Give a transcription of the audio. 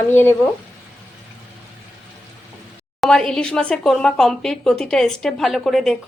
নামিয়ে নেব। আমার ইলিশ মাছের কোরমা কমপ্লিট। প্রতিটা স্টেপ ভালো করে দেখো।